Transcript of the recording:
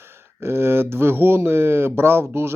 Двигун брав дуже.